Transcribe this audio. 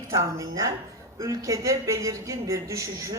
Tahminler ülkede belirgin bir düşüşün.